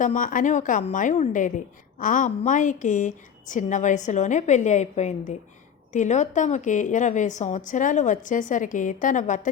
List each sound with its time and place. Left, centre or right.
0.0 s a woman's voice: left